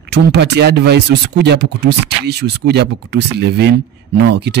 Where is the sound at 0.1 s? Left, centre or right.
Right.